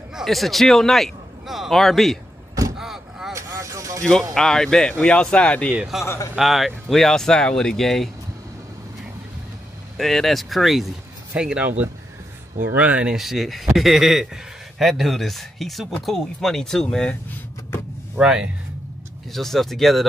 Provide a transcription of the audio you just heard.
It's a chill night. No. R&B. I come by You go. All right, bet. We outside then. All right, we outside with it, gang. Yeah, that's crazy. Hanging out with Ryan and shit. That dude is, he's super cool. He's funny too, man. Ryan, get yourself together though.